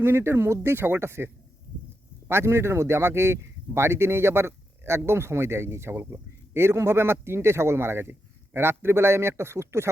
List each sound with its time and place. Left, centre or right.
0.0 s speech: right